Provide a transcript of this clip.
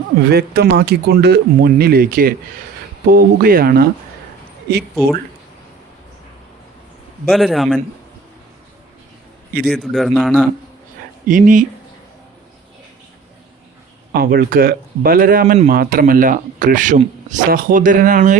വ്യക്തമാക്കിക്കൊണ്ട് മുന്നിലേക്ക് പോവുകയാണ് ഇപ്പോൾ ബലരാമൻ. ഇതേ തുടർന്നാണ് ഇനി അവൾക്ക് ബലരാമൻ മാത്രമല്ല കൃഷും സഹോദരനാണ്.